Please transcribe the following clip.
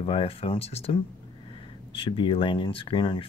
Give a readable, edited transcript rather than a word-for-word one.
Avaya phone system. Should be your landing screen on your